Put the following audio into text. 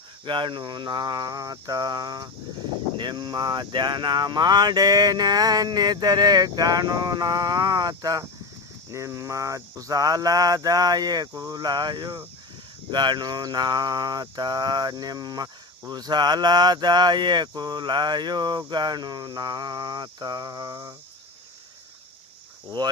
ಗಣುನಾಥ. ನಿಮ್ಮ ಧ್ಯಾನ ಮಾಡೇ ನೆನೆದರೆ ಗಣುನಾಥ, ನಿಮ್ಮ ಕುಸಾಲದಾಯ ಕುಲಾಯೋ ಗಣುನಾಥ, ನಿಮ್ಮ ಕುಸಾಲದಾಯ ಕುಲಾಯೋ ಗಣುನಾಥ.